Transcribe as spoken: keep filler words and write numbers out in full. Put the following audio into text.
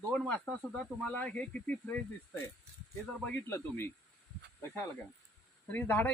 दोन वाजता सुद्धा तुम्हाला हे किती फ्रेश दिसतंय हे जर बघितलं तुम्ही, लक्षात आलं का? तर ही झाडं.